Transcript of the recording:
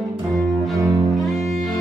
(no speech)